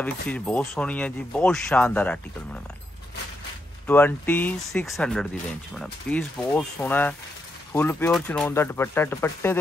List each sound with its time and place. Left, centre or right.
0.0 s speech: centre
3.8 s speech: centre